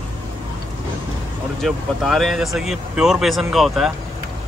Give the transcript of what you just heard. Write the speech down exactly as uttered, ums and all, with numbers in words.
और जब बता रहे हैं जैसा कि प्योर बेसन का होता है।